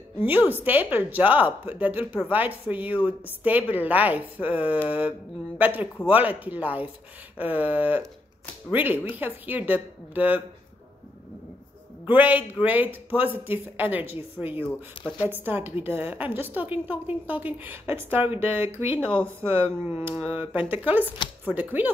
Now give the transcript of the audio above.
New stable job that will provide for you stable life, better quality life. Really, we have here the great, great positive energy for you. But let's start with the, I'm just talking, talking, talking. Let's start with the Queen of Pentacles. For the Queen of